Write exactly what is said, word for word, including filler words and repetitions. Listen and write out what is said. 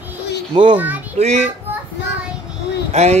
Muhti.